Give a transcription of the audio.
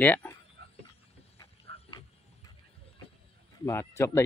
លាក់បាទជាប់ដី។